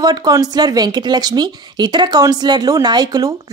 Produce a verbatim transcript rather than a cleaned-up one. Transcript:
Ward councillor Venkatalakshmi, ఇతర కౌన్సిలర్లు, నాయకులు.